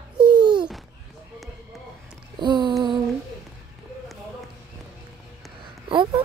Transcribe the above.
And I